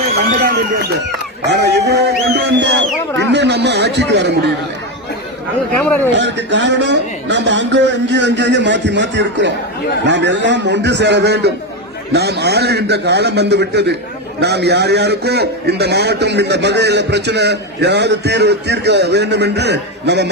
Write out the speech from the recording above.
நம்ம தான் கொண்டு வந்தோம். ஆனா இவ்வளவு கொண்டு வந்தோம், இன்னும் நம்ம ஆட்சிக்கு வர முடியவில்லை. அதற்கு காரணம் நம்ம அங்கோ இங்கேயும் அங்கேயும் மாத்தி மாத்தி இருக்கிறோம். நாம் எல்லாம் ஒன்று சேர வேண்டும். நாம் ஆளுகின்ற காலம் வந்து விட்டது. நாம் யார் யாருக்கோ இந்த மாவட்டம் இந்த பகுதியில் பிரச்சனை ஏதாவது தீர்க்க வேண்டும் என்று நம்ம.